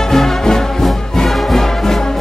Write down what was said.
(no speech)